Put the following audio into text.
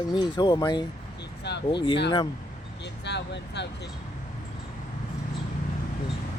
มีโชว์ใหม่ อุ๋งอิ๋งนำ คลิปเศร้าเพิ่นเศร้าคลิป